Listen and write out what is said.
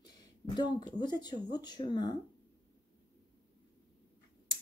Donc, vous êtes sur votre chemin.